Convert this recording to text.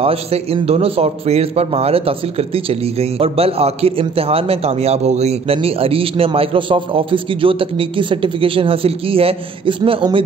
से इन दोनों सॉफ्टवेयर पर महारत हासिल करती चली गई और बल आखिर इम्तिहान में कामयाब हो गई। नन्ही अरीश ने माइक्रोसॉफ्ट ऑफिस की जो तकनीकी सर्टिफिकेशन हासिल की है, इसमें उम्मीद।